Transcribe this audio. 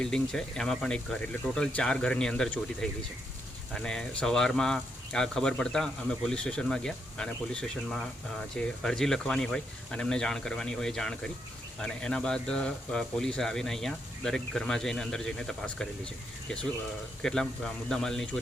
Building છે એમાં પણ એક ઘર, એટલે ટોટલ ચાર ઘરની અંદર ચોરી થયેલી છે. અને સવારમાં આ ખબર પડતા અમે પોલીસ સ્ટેશનમાં ગયા અને પોલીસ સ્ટેશનમાં જે અરજી લખવાની હોય અને એમને જાણ કરવાની હોય એ જાણ કરી અને એના બાદ પોલીસે આવીને અહીંયા દરેક ઘરમાં જઈને, અંદર જઈને તપાસ કરેલી છે કે શું કેટલા મુદ્દામાલની ચોરી.